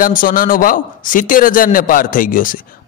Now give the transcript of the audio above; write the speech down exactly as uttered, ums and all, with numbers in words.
ગ્રામ સોનાનો ભાવ સિત્તેર હજારને પાર થઈ ગયો છે.